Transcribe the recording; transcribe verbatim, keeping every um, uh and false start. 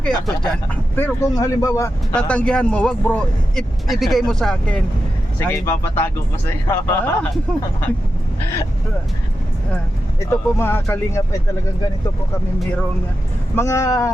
Okay ako dyan. Pero kung halimbawa tatanggihan mo, wag bro, i- ibigay mo sa akin. Sige, Ay. ipapatago ko sa iyo. Ah. Ah, ito po mga kalingap ay talagang ganito po kami, merong mga.